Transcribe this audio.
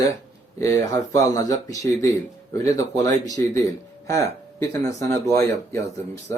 Hafife alınacak bir şey değil. Öyle de kolay bir şey değil. Ha, bir tane sana dua yazdırmışlar.